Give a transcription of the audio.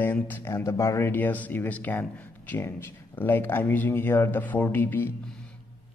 Length and the bar radius you guys can change. Like I'm using here the 4 dp.